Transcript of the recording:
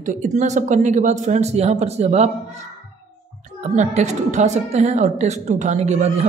तो इतना सब करने के बाद फ्रेंड्स यहाँ पर से अब आप अपना टेक्स्ट उठा सकते हैं और टेक्स्ट उठाने के बाद यहाँ।